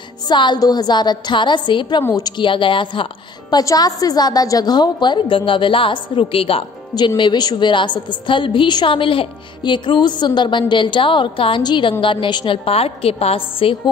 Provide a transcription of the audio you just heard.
साल 2018 से प्रमोट किया गया था। 50 से ज्यादा जगहों पर गंगा विलास रुकेगा, जिनमें विश्व विरासत स्थल भी शामिल है। ये क्रूज सुंदरबन डेल्टा और कांजीरंगा नेशनल पार्क के पास से।